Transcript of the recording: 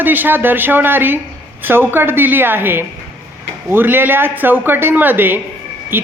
दिशा दर्शवणारी चौकट दिली आहे. उरलेल्या चौकटींमध्ये.